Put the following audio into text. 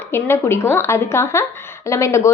எண்ணெய் குடிக்கும். அதுக்காக நம்ம இந்த